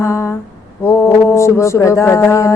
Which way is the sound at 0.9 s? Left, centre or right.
Left.